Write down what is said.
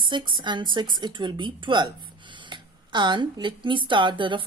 6 and 6, it will be 12. And let me start the rough.